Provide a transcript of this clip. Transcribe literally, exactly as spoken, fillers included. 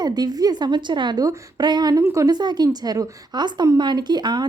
దివ్య సంవత్సరాలు ప్రయాణం కొనసాగించారు. ఆ స్తంభానికి ఆ.